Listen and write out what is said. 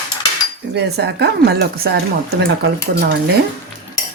వేసాక మళ్ళీ ఒకసారి మొత్తం ఇలా కలుపుకుందామండి.